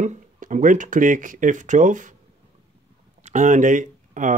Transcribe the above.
I'm going to click F12 and I